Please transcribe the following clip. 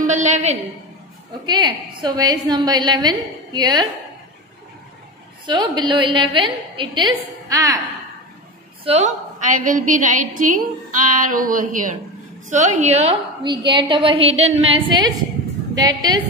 Number 11. Okay, so where is number 11? Here. So below 11 it is R. So I will be writing R over here. So here we get our hidden message, that is